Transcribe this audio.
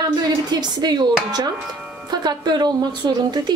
Ben böyle bir tepside yoğuracağım. Fakat böyle olmak zorunda değil.